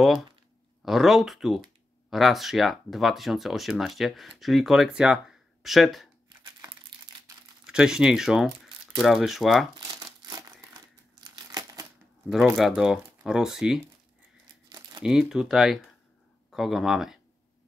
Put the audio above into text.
Road to Russia 2018, czyli kolekcja przed wcześniejszą, która wyszła. Droga do Rosji. I tutaj kogo mamy?